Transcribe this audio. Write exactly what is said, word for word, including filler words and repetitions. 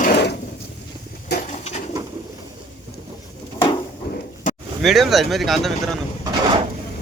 Medium साईजमध्ये कांदा मित्रांनो.